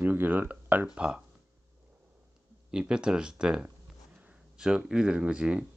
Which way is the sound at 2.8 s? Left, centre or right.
Centre.